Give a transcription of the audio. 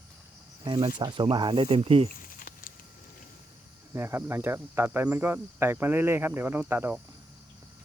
ให้มันสะสมอาหารได้เต็มที่ เนี่ยครับ หลังจากตัดไปมันก็แตกมาเรื่อยๆครับ เดี๋ยวก็ต้องตัดออก